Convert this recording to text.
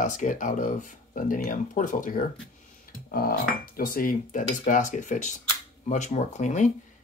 Basket out of the Ondinium portafilter here, you'll see that this basket fits much more cleanly.